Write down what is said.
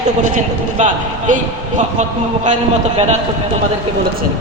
করেছেন কিংবা এই খতম বুখারীর মতো বেদাত তোমাদেরকে বলেছেন।